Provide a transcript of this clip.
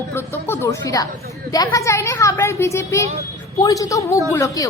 প্রত্যক্ষদর্শীরা। দেখা যায়নি হাবড়ার বিজেপির পরিচিত মুখগুলোকেও।